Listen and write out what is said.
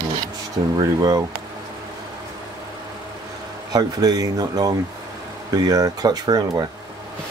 She's doing really well. Hopefully not long be clutch free on the way.